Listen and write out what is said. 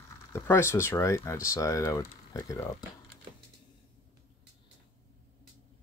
The price was right, and I decided I would pick it up.